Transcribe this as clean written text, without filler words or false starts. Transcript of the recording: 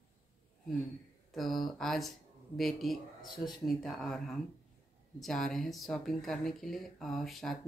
तो आज बेटी सुष्मिता और हम जा रहे हैं शॉपिंग करने के लिए और साथ।